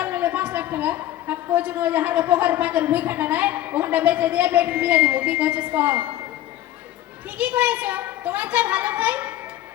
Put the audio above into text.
নিলে 5 লাখ টাকা। আমি কইছি ওই যে হারকে পোখার পাঁচের ভুইখানটা নাই, ওখানটা বেচে দিয়ে বেটির বিয়ে দেবো। কি কইছিস কহ? ঠিকই কয়েছো, তোমার যা ভালো হয়।